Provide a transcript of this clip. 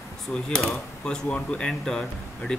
So here first we want to enter a